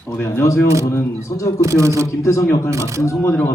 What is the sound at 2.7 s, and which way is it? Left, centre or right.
Speech, right.